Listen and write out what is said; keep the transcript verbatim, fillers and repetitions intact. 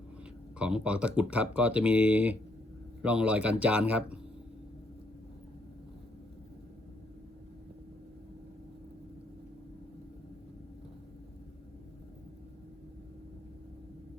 ของปอกตะกรุดครับ ก็จะมี ร่องรอยการจานครับ